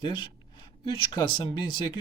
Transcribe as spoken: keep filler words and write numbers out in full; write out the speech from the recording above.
üç Kasım bin sekiz yüz.